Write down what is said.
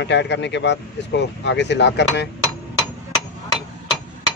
Tight करने के बाद इसको आगे से लॉक करना है।